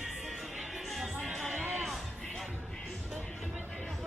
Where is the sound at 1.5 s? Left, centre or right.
Right.